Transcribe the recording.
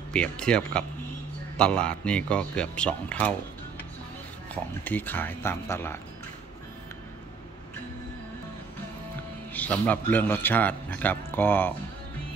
เปรียบเทียบกับ ตลาดนี่ก็เกือบ2 เท่า ของที่ขายตามตลาด สำหรับเรื่องรสชาตินะครับก็